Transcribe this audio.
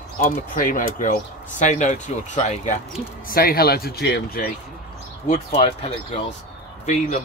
On the Primo Grill, say no to your Traeger, say hello to GMG, wood-fired pellet grills, V.